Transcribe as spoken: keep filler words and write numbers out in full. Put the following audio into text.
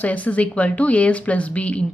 So S is equal to A S plus B.